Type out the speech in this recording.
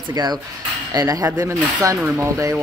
Ago, and I had them in the sunroom all day.